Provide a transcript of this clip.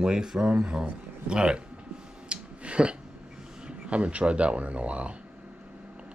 Way from home. All right. Haven't tried that one in a while.